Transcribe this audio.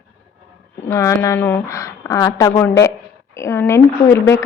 ನಾನು ತಗೊಂಡೆ. ನೆನಪು ಇರಬೇಕು.